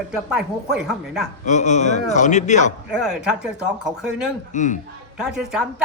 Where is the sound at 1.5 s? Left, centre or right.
Left.